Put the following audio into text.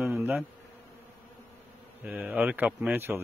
Önünden arı kapmaya çalışıyor.